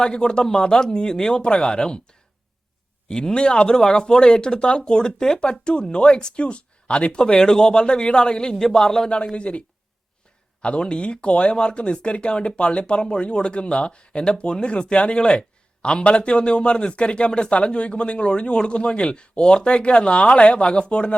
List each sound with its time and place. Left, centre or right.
0.0 s speech: left
9.0 s speech: left